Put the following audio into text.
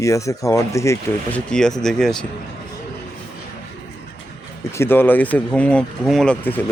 কি আছে খাবার দেখে একটু ওই পাশে কি আছে দেখে আসি। খিদেও লাগেছে, ঘুমও লাগতেছিল।